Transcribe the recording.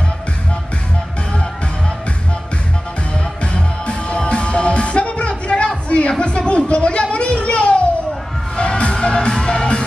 Siamo pronti ragazzi, a questo punto vogliamo l'urlo!